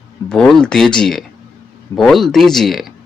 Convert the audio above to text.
Bol dijiye, bol dijiye.